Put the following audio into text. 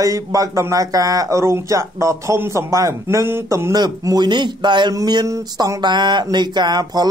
បើកដំណើរការរោងចក្រដ៏ធំសម្បើមនិងទំនើបមួយនេះ ដែលមានស្តង់ដារនៃការផល